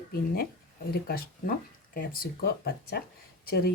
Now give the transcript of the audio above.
പിന്നെ ഒരു കഷ്ണം കാപ്സിക്കോ പച്ച, ചെറിയ.